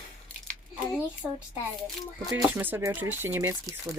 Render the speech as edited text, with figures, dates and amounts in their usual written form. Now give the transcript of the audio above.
A w nich są cztery. Kupiliśmy sobie oczywiście niemieckich słodyczy.